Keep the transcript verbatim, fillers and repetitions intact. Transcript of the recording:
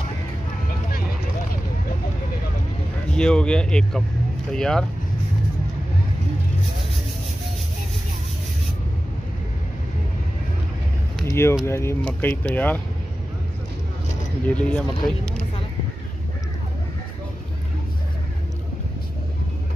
ये हो गया एक कप तैयार। ये हो गया जी मकई तैयार। ये लीजिए मकई।